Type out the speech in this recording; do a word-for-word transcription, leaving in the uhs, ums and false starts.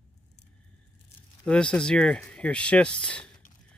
So this is your, your schist.